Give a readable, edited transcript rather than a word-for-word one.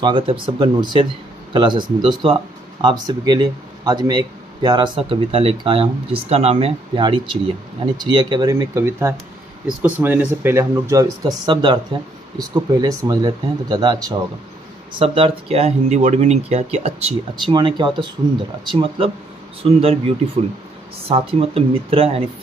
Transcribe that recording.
स्वागत है आप सबका नूरसैद क्लासेस में। दोस्तों आप सबके लिए आज मैं एक प्यारा सा कविता लेकर आया हूँ जिसका नाम है प्यारी चिड़िया। यानी चिड़िया के बारे में कविता है। इसको समझने से पहले हम लोग जो इसका शब्द अर्थ है इसको पहले समझ लेते हैं तो ज़्यादा अच्छा होगा। शब्द अर्थ क्या है, हिंदी वर्ड मीनिंग क्या है कि अच्छी, अच्छी माने क्या होता है सुंदर, अच्छी मतलब सुंदर, ब्यूटीफुल। साथी मतलब मित्र यानी।